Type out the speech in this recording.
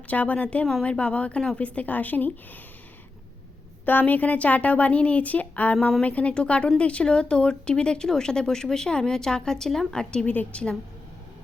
চা বানাতে। মামার বাবাও এখানে অফিস থেকে আসেনি, তো আমি এখানে চাটাও বানিয়ে নিয়েছি। আর মামাম এখানে একটু কার্টুন দেখছিলো, তো ওর টিভি দেখছিলো, ওর সাথে বসে বসে আমিও চা খাচ্ছিলাম আর টিভি দেখছিলাম।